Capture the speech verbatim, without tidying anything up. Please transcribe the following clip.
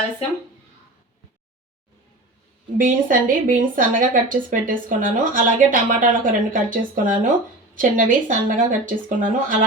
ఆలస్యం. బీన్స్ అండి, బీన్స్ సన్నగా కట్ చేసి పెట్టేసుకున్నాను. అలాగే టమాటాలు ఒక రెండు కట్ చేసుకున్నాను, చిన్నవి సన్నగా కట్ చేసుకున్నాను. అలా.